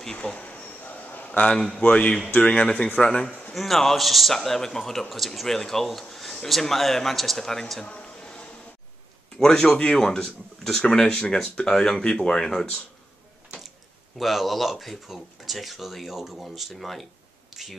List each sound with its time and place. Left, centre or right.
0.4 s a sound: left
1.5 s speech: centre
1.8 s speech: left
3.5 s speech: centre
7.8 s a sound: left
9.4 s speech: centre
10.8 s speech: centre
14.1 s speech: centre